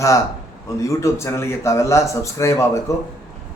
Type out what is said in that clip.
ಒಂದು ಯೂಟ್ಯೂಬ್ ಚಾನಲ್ಗೆ ತಾವೆಲ್ಲ ಸಬ್ಸ್ಕ್ರೈಬ್ ಆಗಬೇಕು.